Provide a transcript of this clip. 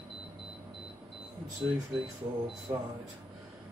1, 2, 3, 4, 5.